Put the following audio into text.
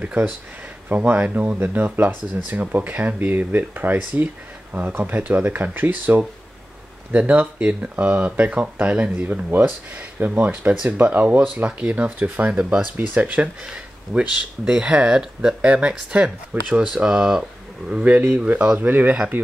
Because from what I know, the Nerf blasters in Singapore can be a bit pricey compared to other countries. So the Nerf in Bangkok, Thailand is even worse, even more expensive. But I was lucky enough to find the Busbi section, which they had the MX-10, which was I was really, really happy.